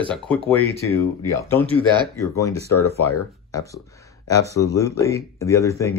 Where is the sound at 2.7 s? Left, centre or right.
Left.